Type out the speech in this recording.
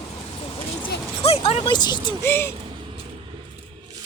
Ay, arabayı çektim.